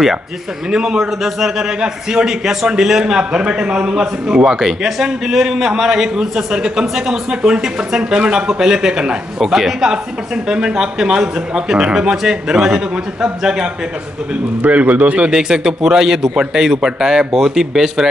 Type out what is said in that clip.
भैया। जी sir, minimum order 10,000 का रहेगा। COD cash on delivery में आप घर बैठे माल मंगवा सकते हो। वाकई। Cash on delivery में हमारा एक रूल है सर कि कम से कम उसमें 20% पेमेंट आपको पहले पे करना है। बाकी का 80% पेमेंट आपके माल जब आपके घर पे पहुंचे, दरवाजे पे पहुंचे, तब जाके आप पे कर सकते हो। बिल्कुल बिल्कुल दोस्तों, देख सकते हो पूरा ये दुपट्टा ही दुपट्टा है, बहुत ही बेस्ट।